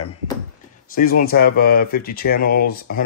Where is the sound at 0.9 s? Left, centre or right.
Left.